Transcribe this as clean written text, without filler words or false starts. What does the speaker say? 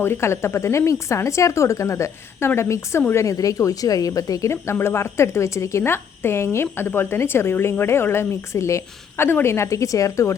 ഒരു കലത്തപ്പത്തിന്റെ മിക്സാണ് ചേർത്ത് കൊടുക്കുന്നത്. നമ്മുടെ മിക്സ് മുഴുവൻ ഇതിലേക്ക് ഒഴിച്ച് കഴിയുമ്പോഴത്തേക്കിനും നമ്മൾ വറുത്തെടുത്ത് വെച്ചിരിക്കുന്ന തേങ്ങയും അതുപോലെ തന്നെ ചെറിയുള്ളിയും കൂടെ ഉള്ള മിക്സില്ലേ, അതും കൂടി ഇതിനകത്തേക്ക് ചേർത്ത്.